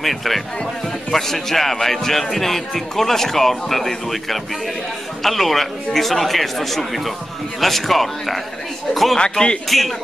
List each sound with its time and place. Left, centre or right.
0.0 s speech: centre
9.2 s speech: left
9.7 s speech: centre